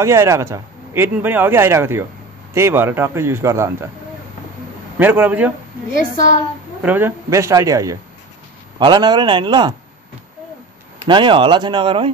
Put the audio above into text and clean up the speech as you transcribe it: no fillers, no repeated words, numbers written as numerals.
अघि आइरहेको छ, 18 पनि अघि आइरहेको थियो, त्यही भएर टक्कै युज गर्दा हुन्छ। मेरो कुरा बुझ्यो? Yes sir. कुरा बुझ्यो? बेस्ट आइडिया हो यो। हल्ला नगर नानी, ल नानी हल्ला चाहिँ नगरौँ है।